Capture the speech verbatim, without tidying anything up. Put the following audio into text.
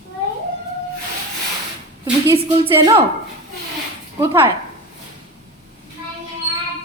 তুমি কি স্কুল চেনো? কোথায়?